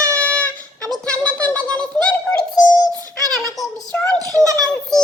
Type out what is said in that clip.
আমি ঠান্ডা ঠান্ডা জলে স্নান করছি আর আমাকে ভীষণ ঠান্ডা লাগছে।